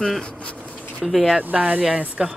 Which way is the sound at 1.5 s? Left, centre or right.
Right.